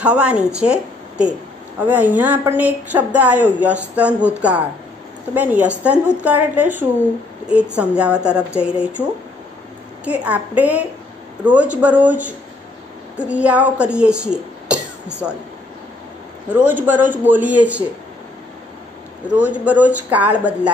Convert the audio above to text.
થવાની છે તે. હવે અહીંયા આપણને એક શબ્દ આવ્યો, યસ્તન ભૂતકાળ. તો બેન, યસ્તન ભૂતકાળ એટલે શું? એ જ સમજાવવા તરફ જઈ રહી છું કે આપણે રોજબરોજ ક્રિયાઓ કરીએ છીએ, સોરી, રોજબરોજ બોલીએ છીએ, રોજબરોજ કાળ બદલાય.